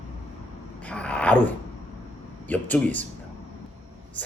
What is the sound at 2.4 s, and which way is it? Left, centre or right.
Speech, centre.